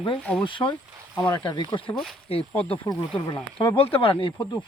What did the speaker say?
অবশ্যই আমার একটা রিকোয়েস্ট থাকবে, এই পদ্ম ফুলগুলো তুলবে না। তবে বলতে পারেন এই পদ্ম।